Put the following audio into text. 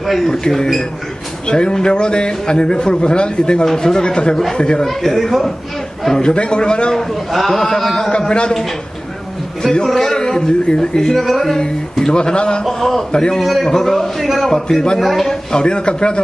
Porque si hay un rebrote a nivel fútbol profesional y tengo algo seguro que esta se cierra entero. Pero yo tengo preparado cómo se va a comenzar un campeonato. Si Dios quiere y no pasa nada, estaríamos nosotros participando, abriendo el campeonato.